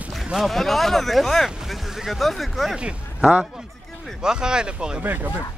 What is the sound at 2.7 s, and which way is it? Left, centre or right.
Speech, centre.